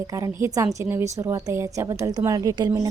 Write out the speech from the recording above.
कारण हीच आमची नवी सुरुवात आहे. याच्याबद्दल तुम्हाला डिटेल मी.